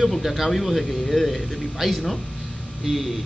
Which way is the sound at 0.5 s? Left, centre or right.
Centre.